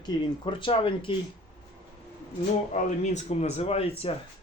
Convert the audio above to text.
Такий він корчавенький. Ну, але Мінськом називається.